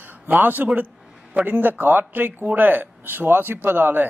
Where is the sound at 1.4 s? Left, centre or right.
Right.